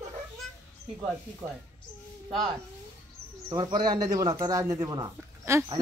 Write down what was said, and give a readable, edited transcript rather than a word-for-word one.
কি কয়, কি কয়? তোমার পরে আইনা দেবো না, তোরা আইনা দেবো না।